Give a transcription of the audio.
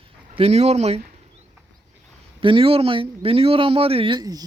Beni yormayın. Beni yormayın. Beni yoran var ya.